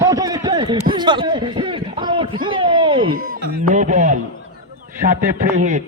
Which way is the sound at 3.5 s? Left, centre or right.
Right.